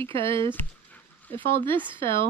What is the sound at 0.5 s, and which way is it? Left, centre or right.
Dog, left.